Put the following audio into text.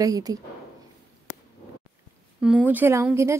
रही थी। मुंह जलाऊंगी ना।